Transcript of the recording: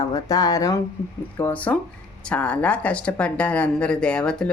అవతారం కోసం చాలా కష్టపడ్డారు అందరు దేవతలు.